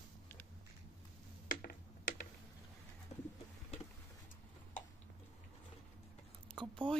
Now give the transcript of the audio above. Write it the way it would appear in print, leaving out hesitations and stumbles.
Good boy.